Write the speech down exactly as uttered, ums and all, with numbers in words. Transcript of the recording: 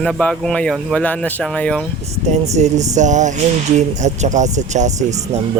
Nabago ngayon, wala na siya ngayong stencil sa engine at saka sa chassis number.